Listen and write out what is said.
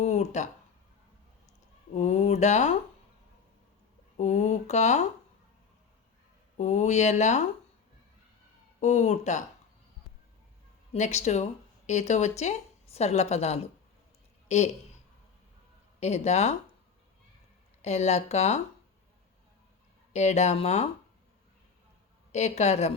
ఊట, ఊడ, ఊక, ఊయల, ఊట. నెక్స్ట్ ఏతో వచ్చే సరళ పదాలు. ఏ, ఎద, ఎలక, ఎడమ, ఎకరం.